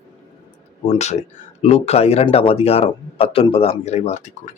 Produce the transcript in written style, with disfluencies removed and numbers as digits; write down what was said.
1. லூக்கா 2ஆம் அதிகாரம் 19ஆம் இறைவார்த்தை கூறுகிறது.